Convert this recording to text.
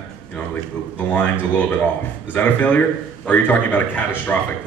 You know, like the line's a little bit off. Is that a failure? Or are you talking about a catastrophic